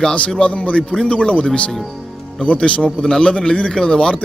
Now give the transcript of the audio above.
ஆசீர்வாதம் என்பதை புரிந்து கொள்ள உதவி செய்யும். நுகத்தை சுமப்பது நல்லதுன்னு எழுதியிருக்கிற அந்த வார்த்தை.